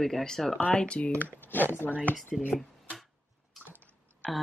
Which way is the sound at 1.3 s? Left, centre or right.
Left.